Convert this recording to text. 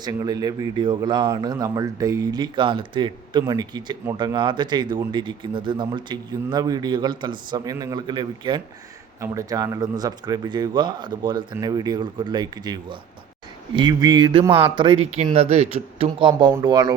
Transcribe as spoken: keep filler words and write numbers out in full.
പ്രദേശങ്ങളിലെ വീഡിയോകളാണ് നമ്മൾ ഡെയിലി കാലത്ത് എട്ട് മണിക്ക് മുടങ്ങാതെ ചെയ്തുകൊണ്ടിരിക്കുന്നത്. നമ്മൾ ചെയ്യുന്ന വീഡിയോകൾ തത്സമയം നിങ്ങൾക്ക് ലഭിക്കാൻ നമ്മുടെ ചാനലൊന്ന് സബ്സ്ക്രൈബ് ചെയ്യുക, അതുപോലെ തന്നെ വീഡിയോകൾക്കൊരു ലൈക്ക് ചെയ്യുക. ഈ വീട് മാത്രം ഇരിക്കുന്നത് ചുറ്റും കോമ്പൗണ്ട് വാളോട്.